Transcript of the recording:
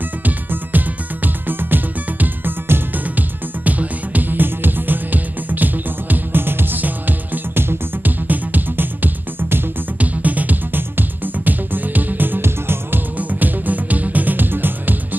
I need a friend by my side. Little hope and a little light.